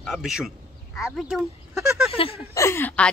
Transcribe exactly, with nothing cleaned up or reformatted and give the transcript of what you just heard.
Abishum. Abidum.